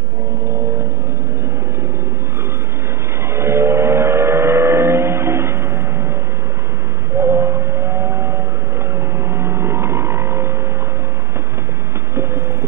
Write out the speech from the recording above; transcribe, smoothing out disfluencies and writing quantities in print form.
(no speech)